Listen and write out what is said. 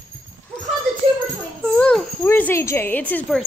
We're called the Tuber Twins. Ooh, where's AJ? It's his birthday.